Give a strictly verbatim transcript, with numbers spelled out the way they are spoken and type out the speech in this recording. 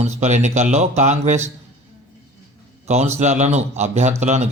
Municipal ఎన్నికల్లో కాంగ్రెస్ కౌన్సిలర్లను అభ్యర్థులను.